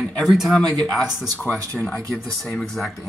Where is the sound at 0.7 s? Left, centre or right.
Centre.